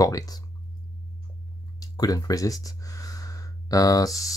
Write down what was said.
Bought it. Couldn't resist.